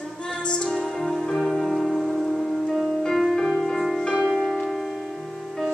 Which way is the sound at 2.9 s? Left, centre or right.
Centre.